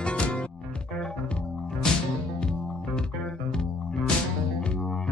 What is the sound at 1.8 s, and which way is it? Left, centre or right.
Music, centre.